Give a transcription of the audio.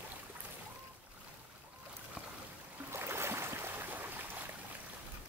(no speech)